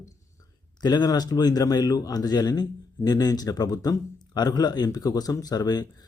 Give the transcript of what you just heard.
తెలంగాణ రాష్ట్రంలో ఇందిరమ్మ ఇల్లు అందజేయాలని నిర్ణయించిన ప్రభుత్వం అర్హుల ఎంపిక కోసం సర్వే.